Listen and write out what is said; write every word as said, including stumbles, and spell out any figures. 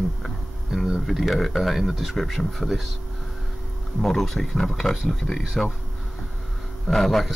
In the video, uh, in the description for this model, so you can have a closer look at it yourself. Uh, like I